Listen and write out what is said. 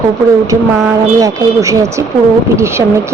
ওপরে উঠে মা আর আমি একাই বসে আছি, পুরো পিডির সামনে।